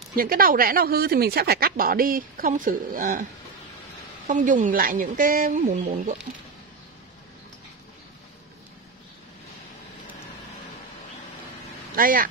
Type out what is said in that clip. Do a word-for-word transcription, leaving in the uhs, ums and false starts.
Những cái đầu rễ nào hư thì mình sẽ phải cắt bỏ đi, không sử không dùng lại những cái mụn mụn của. Đây ạ.